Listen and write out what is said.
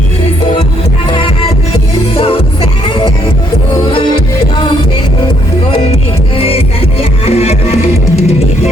สวงพระอาทิตย์ส่องแสงแจ่มดวงน้องเป็นห่วงคนที่เคยสัญญา